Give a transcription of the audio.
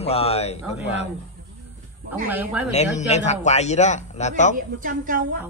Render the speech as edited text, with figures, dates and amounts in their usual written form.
Rồi, đúng rồi. Ông này không phải niệm Phật hoài gì đó là tốt. 100 câu á.